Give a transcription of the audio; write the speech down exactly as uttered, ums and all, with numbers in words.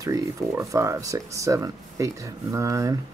Three, four, five, six, seven, eight, nine.